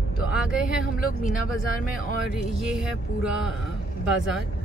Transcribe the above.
तो आ गए हैं हम लोग मीना बाज़ार में और ये है पूरा बाज़ार।